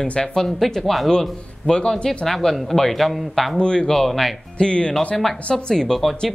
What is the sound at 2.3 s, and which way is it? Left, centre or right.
Speech, centre.